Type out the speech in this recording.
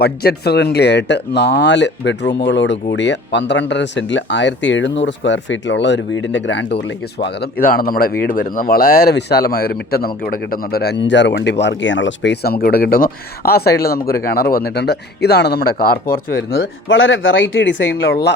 Budget friendly ആയിട്ട് 4 ബെഡ്റൂമുകളോട് കൂടിയ 12.5 സെൻറ്റിൽ 1700 square ഫീറ്റിലുള്ള ഒരു വീടിന്റെ ഗ്രാൻഡ് ടൂറിലേക്ക് സ്വാഗതം. ഇതാണ് നമ്മുടെ വീട് വരുന്നത്. വളരെ വിശാലമായ ഒരു മുറ്റം നമുക്കിവിടെ കിട്ടുന്നുണ്ട്. ഒരു 5-6 വണ്ടി പാർക്ക് ചെയ്യാനുള്ള സ്പേസ് നമുക്കിവിടെ കിട്ടുന്നു. ആ സൈഡിൽ നമുക്കൊരു കിണർ വന്നിട്ടുണ്ട്. ഇതാണ് നമ്മുടെ കാർ പോർച്ച് വരുന്നത്. വളരെ വെറൈറ്റി ഡിസൈനിലുള്ള